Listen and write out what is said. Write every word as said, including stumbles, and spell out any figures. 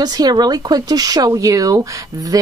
Just here really quick to show you this.